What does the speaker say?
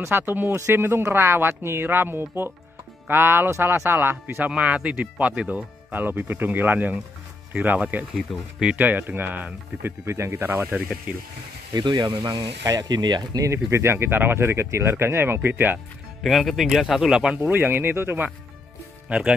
Satu musim itu ngerawat, nyiram, mupuk. Kalau salah-salah bisa mati di pot itu. Kalau bibit dongkelan yang dirawat kayak gitu. Beda ya dengan bibit-bibit yang kita rawat dari kecil. Itu ya memang kayak gini ya. Ini bibit yang kita rawat dari kecil. Harganya emang beda. Dengan ketinggian 180 yang ini itu cuma harganya.